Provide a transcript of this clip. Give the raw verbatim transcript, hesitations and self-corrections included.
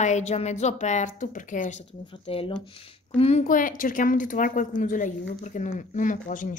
È già mezzo aperto perché è stato mio fratello. Comunque cerchiamo di trovare qualcuno della Juve perché non, non ho quasi nessuno.